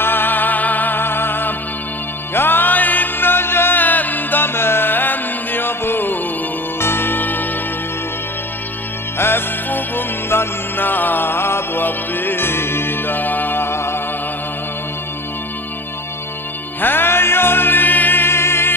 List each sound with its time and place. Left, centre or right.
0.0 s music: left
9.7 s music: left
16.8 s music: left